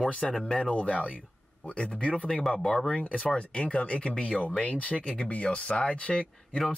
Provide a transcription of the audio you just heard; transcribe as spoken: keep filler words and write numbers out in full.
More sentimental value. The beautiful thing about barbering, as far as income, it can be your main chick, it can be your side chick. You know what I'm